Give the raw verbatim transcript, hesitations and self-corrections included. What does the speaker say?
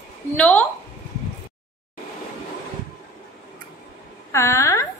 No. हाँ।